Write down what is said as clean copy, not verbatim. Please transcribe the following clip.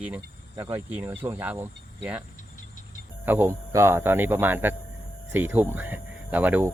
ทีหนึ่งแล้วก็อีกทีหนึ่งก็ช่วงเช้าผมโอเคฮะ ครับผมก็ตอนนี้ประมาณสัก4 ทุ่ม เรามาดู